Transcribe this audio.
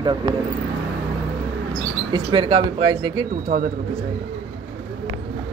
Pair है। इस pair का भी प्राइस देखिए 2000 रुपीज़ रहेगा।